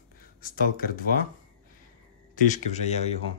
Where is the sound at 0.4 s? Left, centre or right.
Left.